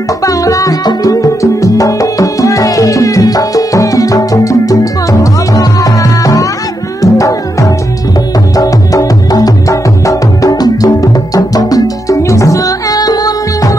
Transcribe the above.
Panglahir nyusul ilmu.